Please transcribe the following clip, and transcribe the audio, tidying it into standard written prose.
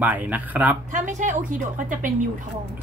ใบนะครับ ถ้าไม่ใช่โอคิโดะก็จะเป็นมิวทอง